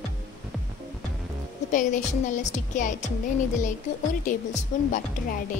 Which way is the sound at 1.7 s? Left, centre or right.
Left.